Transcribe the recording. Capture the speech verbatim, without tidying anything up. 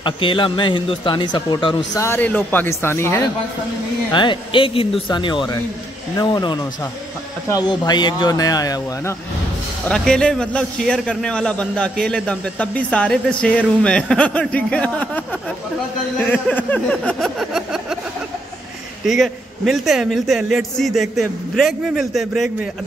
अकेला मैं हिंदुस्तानी सपोर्टर हूँ, सारे लोग पाकिस्तानी हैं, हैं एक हिंदुस्तानी और है। No no no सा अच्छा वो भाई एक जो नया आया हुआ है ना, और अकेले मतलब चेयर करने वाला बंदा अकेले दम पे, तब भी सारे पे शेयर हूँ मैं। ठीक है ठीक है, मिलते हैं मिलते हैं, let's see, देखते हैं ब्रेक में, मिलते हैं ब्रेक में।